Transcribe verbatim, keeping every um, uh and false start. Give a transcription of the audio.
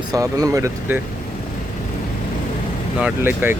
സാധനം എടുത്തിട്ട് നാട്ടിലേക്ക്.